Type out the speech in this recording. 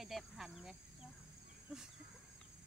Đẹp hẳn nhỉ.